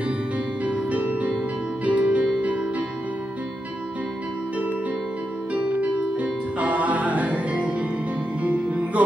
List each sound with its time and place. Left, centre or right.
0.7 s music: right
5.5 s music: right